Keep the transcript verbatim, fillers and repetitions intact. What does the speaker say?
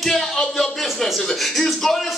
Care of your businesses. He's going.